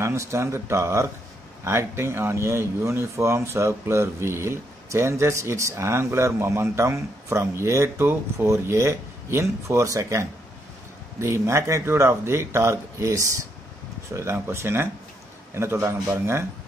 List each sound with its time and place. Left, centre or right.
0.0 s speech: right